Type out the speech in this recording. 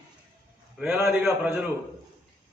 వేలాదిగా ప్రజలు.